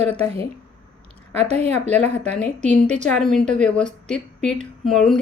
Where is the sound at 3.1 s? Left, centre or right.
Centre.